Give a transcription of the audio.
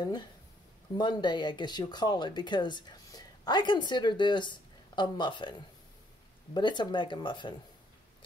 Monday, I guess you'll call it, because I consider this a muffin, but it's a mega muffin.